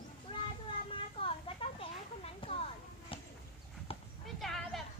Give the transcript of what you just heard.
ตุลาตุลามาก่อนก็ต้องแจกให้คนนั้นก่อน พี่จ๋าแบบ